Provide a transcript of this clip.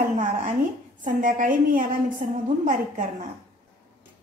घालणार आणि संध्याकाळी मी याला मिक्सरमधून बारीक करणार.